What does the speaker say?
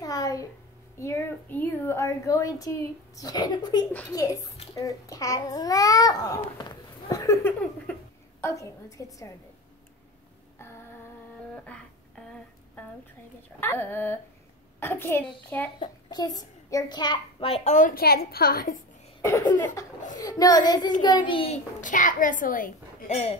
How you are going to gently kiss your cat. No. Okay, let's get started. I'm trying to get your. Okay, the cat kiss your cat, my own cat's paws. No, this is gonna be cat wrestling.